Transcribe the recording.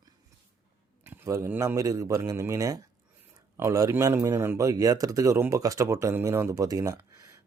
பாருங்கள் என்ன மாரி இருக்குது பாருங்கள் இந்த மீன். அவ்வளோ அருமையான மீன் நண்பா. ஏற்றுறதுக்கு ரொம்ப கஷ்டப்பட்டோம் இந்த மீனை வந்து பார்த்திங்கன்னா.